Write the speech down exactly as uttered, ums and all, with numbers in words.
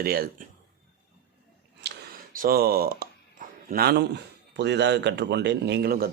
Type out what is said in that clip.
தெரியாது. ஸோ நானும் புதிதாக கற்றுக்கொண்டேன், நீங்களும் கற்று.